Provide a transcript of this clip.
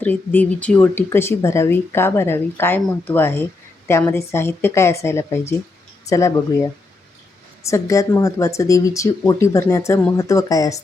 देवीची ओटी कशी भरावी, का भरावी, काय महत्त्व आहे, त्यामध्ये साहित्य काय असायला पाहिजे, चला बघूया. सगळ्यात महत्त्वाचं, देवीची ओटी भरण्याचं महत्त्व काय असतं?